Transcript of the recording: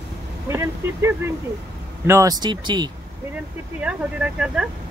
Medium steep tea or green tea? No, steep tea. Medium steep tea, yeah? How do you like to have that?